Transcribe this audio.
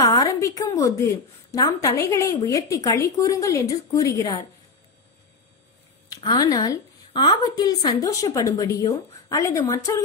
ஆரம்பிக்கும் போது நாம் தலைகளை உயர்த்தி களி கூறுங்கள் என்று கூறுகிறார். ஆனால் ஆபத்தில் சந்தோஷப்படும்படியோ அல்லது மற்றவர்கள்